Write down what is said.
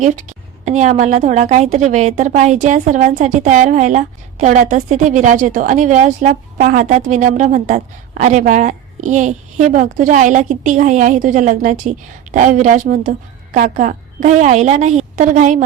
Gift आणि आम्हाला थोडा काहीतरी वेळ तर पाहिजे या सर्वांसाठी तयार व्हायला. तेवढ्यातच तिथे विराज येतो आणि विराजला पाहतात विनम्र म्हणतात, अरे बाळा ये, हे बघ तुझ्या आईला किती घाई आहे तुझ्या लग्नाची. त्या विराज म्हणतो, काका घाई आईला नाही तर घाई.